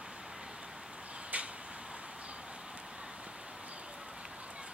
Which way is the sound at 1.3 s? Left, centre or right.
Right.